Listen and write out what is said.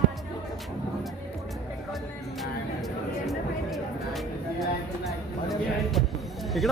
इकडं.